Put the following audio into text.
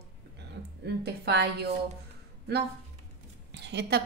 te fallo. No. Esta